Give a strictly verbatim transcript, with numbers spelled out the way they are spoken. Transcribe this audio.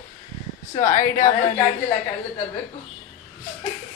So idea candle ಇಲ್ಲ, candle ತರಬೇಕು.